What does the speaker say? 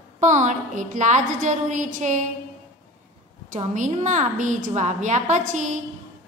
પણ એટલા જ જરૂરી છે. જમીનમાં બીજ વાવ્યા પછી.